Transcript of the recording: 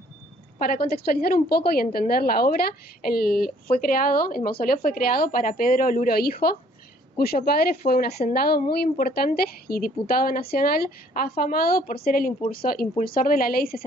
Para contextualizar un poco y entender la obra, el mausoleo fue creado para Pedro Luro Hijo, cuyo padre fue un hacendado muy importante y diputado nacional afamado por ser el impulsor de la Ley